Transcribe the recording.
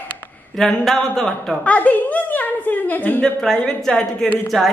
രണ്ടാമത്തെ വട്ടം. അത് ഇനി ചെയ്ത് ഞാൻ എന്റെ പ്രൈവറ്റ് ചാറ്റ് കയറി.